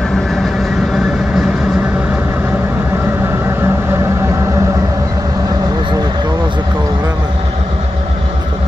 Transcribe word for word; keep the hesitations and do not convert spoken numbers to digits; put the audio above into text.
Vozovi prolaze kao vreme. Što